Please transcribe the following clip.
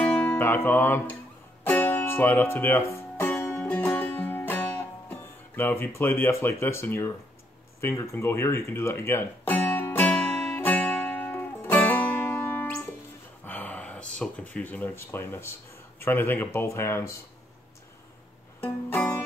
Back on, slide up to the F. Now if you play the F like this and your finger can go here, you can do that again. It's so confusing to explain this. I'm trying to think of both hands.